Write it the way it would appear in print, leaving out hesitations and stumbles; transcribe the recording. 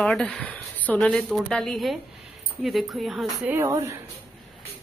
सोना ने तोड़ डाली है, ये देखो यहाँ से। और।